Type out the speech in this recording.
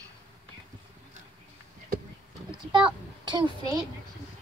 It's about 2 feet.